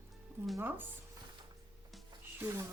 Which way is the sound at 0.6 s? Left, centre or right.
Right.